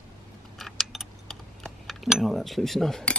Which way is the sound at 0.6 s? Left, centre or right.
Centre.